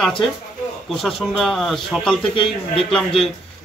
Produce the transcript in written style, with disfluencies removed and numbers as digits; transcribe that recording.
আছে। প্রশাসনরা সকাল থেকেই দেখলাম যে।